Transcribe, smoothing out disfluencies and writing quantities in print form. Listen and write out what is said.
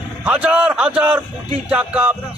হাজার হাজার কোটি টাকা।